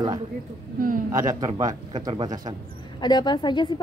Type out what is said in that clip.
Ada keterbatasan. Ada apa saja sih, Pak?